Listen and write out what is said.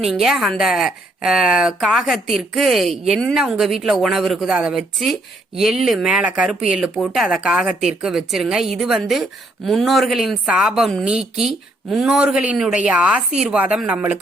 நீங்க அந்த காகத்திற்கு என்ன உங்க வீட்டில் உணவு இருக்குதோ அதை வச்சு எள்ளு மேலே கருப்பு எள்ளு போட்டு அதை காகத்திற்கு வச்சிருங்க. இது வந்து முன்னோர்களின் சாபம் நீக்கி முன்னோர்களினுடைய ஆசீர்வாதம் நம்மளுக்கு.